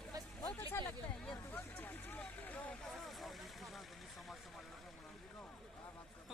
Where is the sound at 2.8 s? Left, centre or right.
Centre.